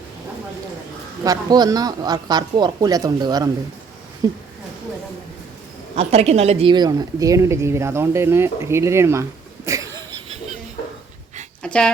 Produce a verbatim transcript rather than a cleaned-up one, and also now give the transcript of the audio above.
കറുപ്പ് വന്നാൽ കറുപ്പ് ഉറക്കൂല്ലാത്തതുകൊണ്ട് വേറെന്ത്. അത്രയ്ക്ക് നല്ല ജീവിതമാണ് രേണുവിന്റെ ജീവിതം. അതുകൊണ്ട് തന്നെ രേണുമാ അച്ഛാ.